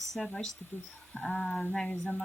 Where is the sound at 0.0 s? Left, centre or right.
Centre.